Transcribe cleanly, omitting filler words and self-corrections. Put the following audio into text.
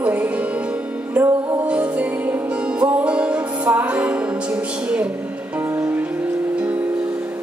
No, they won't find you here.